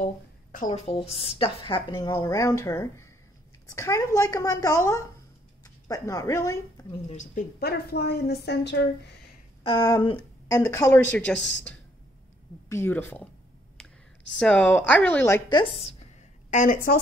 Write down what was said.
Colorful stuff happening all around her. It's kind of like a mandala, but not really. I mean, there's a big butterfly in the center, and the colors are just beautiful. So I really like this, and it's also